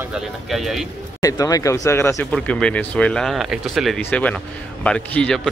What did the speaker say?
Magdalenas que hay ahí. Esto me causa gracia porque en Venezuela esto se le dice, bueno, barquilla, pero